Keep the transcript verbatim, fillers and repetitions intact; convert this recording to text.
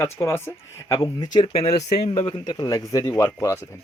কাজ করা আছে এবং নিচের প্যানেলে সেমভাবে কিন্তু একটা লাক্সারি ওয়ার্ক করা আছে। দেখেন।